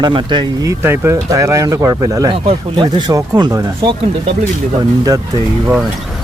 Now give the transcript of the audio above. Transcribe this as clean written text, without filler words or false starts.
മറ്റേ ഈ ടൈപ്പ് ടയറായതുകൊണ്ട് കുഴപ്പമില്ല അല്ലേ? കുഴപ്പമില്ല. ഇത് ഷോക്കും ഉണ്ടോ? ഷോക്ക് ഉണ്ട്, ഡബിൾ വില്ല്. എന്റെ ദൈവമേ.